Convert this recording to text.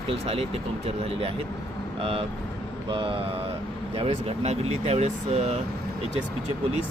Cycles आले, ते puncture झालेले आहेत. ज्यावेळेस घटना घडली त्यावेळेस HSPचे पोलीस.